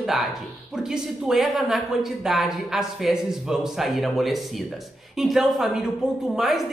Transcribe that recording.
Porque se tu erra na quantidade, as fezes vão sair amolecidas. Então, família, o ponto mais